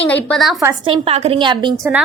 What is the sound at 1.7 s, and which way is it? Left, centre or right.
Speech, centre.